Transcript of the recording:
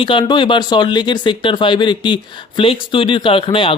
কাণ্ড। এবার সল্টলেকের সেক্টর 5-এর একটি ফ্লেক্স তৈরির কারখানায়।